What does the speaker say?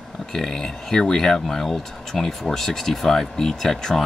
Okay, here we have my old 2465B Tektron